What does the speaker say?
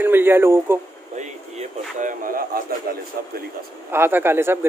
मिल जाए लोगों को। भाई ये पड़ता है हमारा आता काले साहब गली कासम। आता काले साहब।